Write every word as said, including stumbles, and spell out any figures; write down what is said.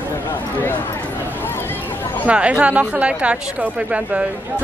Nou, ik ga dan gelijk kaartjes kopen. Ik ben beu.